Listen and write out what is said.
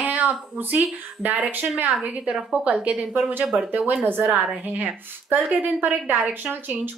हैं, आप उसी डायरेक्शन में आगे की तरफ को कल के दिन पर मुझे बढ़ते हुए नजर आ रहे हैं। कल के दिन पर एक डायरेक्शनल चेंज।